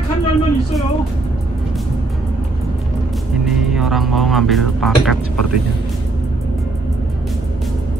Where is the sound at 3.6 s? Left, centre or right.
Centre.